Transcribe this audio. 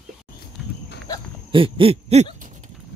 Hi, hi, hi.